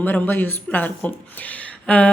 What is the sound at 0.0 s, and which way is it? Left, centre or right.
Speech, left.